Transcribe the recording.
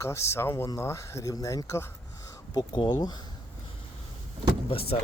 Така вся вона рівненька по колу. Без.